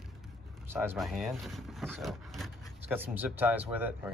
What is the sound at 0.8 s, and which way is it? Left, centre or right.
Speech, centre.